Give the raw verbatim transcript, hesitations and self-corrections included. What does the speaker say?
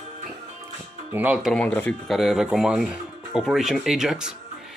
Un alt roman grafic pe care îl recomand, Operation Ajax.